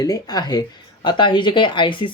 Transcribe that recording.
आहे. आता ही जे काही ICC.